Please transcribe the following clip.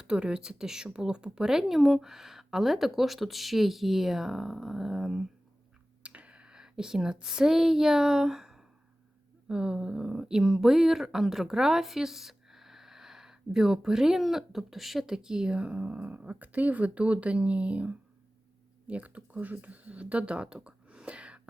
Повторюється те, що було в попередньому, але також тут ще є ехінацея, імбир, андрографіс, біоперин, тобто ще такі активи додані, як то кажуть, в додаток.